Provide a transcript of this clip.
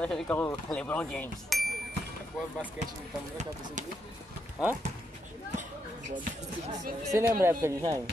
Achando que é o LeBron James. A bola do basquete no tamanho da cabeça dele. Hã? Você lembra a época de Jaime?